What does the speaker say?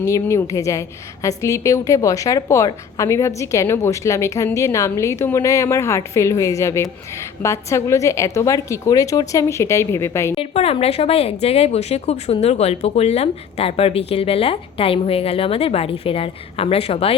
এমনি এমনি উঠে যায়। আর স্লিপে উঠে বসার পর আমি ভাবছি কেন বসলাম, এখান দিয়ে নামলেই তো মনে হয় আমার হার্ট ফেল হয়ে যাবে। বাচ্চাগুলো যে এতবার কী করে চড়ছে আমি সেটাই ভেবে পাইনি। এরপর আমরা সবাই এক জায়গায় বসে খুব সুন্দর গল্প করলাম। তারপর বিকেলবেলা টাইম হয়ে গেল আমাদের বাড়ি ফেরার। আমরা সবাই।